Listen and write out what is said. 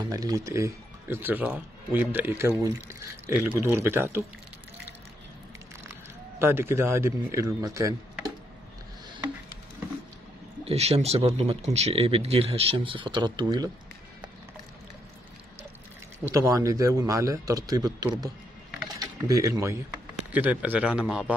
عملية إيه الزراعة، ويبدأ يكون الجذور بتاعته. بعد كده عادي بننقله المكان. الشمس برضو ما تكونش إيه بتجيلها الشمس فترات طويلة، وطبعا نداوم على ترطيب التربة بالمية. كده يبقى زرعنا مع بعض.